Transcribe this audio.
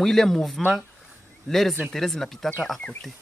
Mwile mouvement, leurs intérêts zinapitaka à côté.